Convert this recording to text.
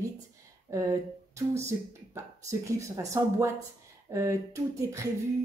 Tout se clipse, enfin s'emboîte, tout est prévu.